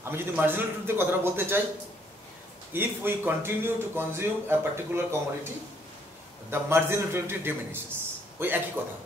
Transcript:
আমি যদি মার্জিনাল ইউটিলিটির কথাটা বলতে চাই, if we continue to consume a particular commodity, the marginal utility diminishes. ওই একই কথা।